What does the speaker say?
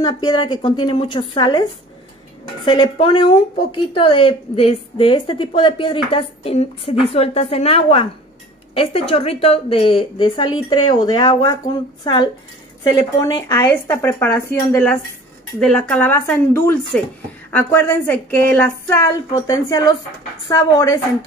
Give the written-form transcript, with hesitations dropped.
Una piedra que contiene muchos sales. Se le pone un poquito de este tipo de piedritas disueltas en agua. Este chorrito de salitre o de agua con sal se le pone a esta preparación de la calabaza en dulce. Acuérdense que la sal potencia los sabores.